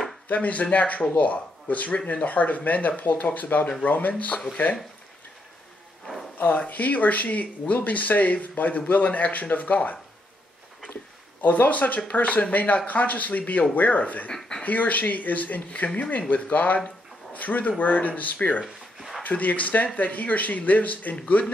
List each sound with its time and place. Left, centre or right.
0.3 s speech: left
6.3 s speech: left
11.4 s speech: left
18.9 s a sound: centre
19.2 s speech: left